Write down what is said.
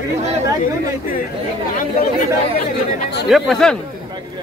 ये प्रसन्न.